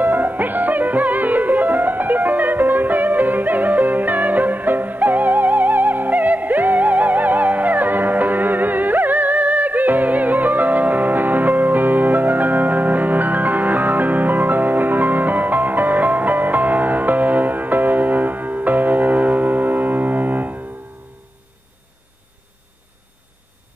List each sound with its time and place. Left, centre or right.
0.0 s music: right